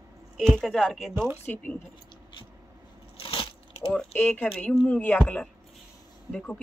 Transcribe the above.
1000 के दो, shipping free. और एक है भाई मूंगिया कलर, देखो।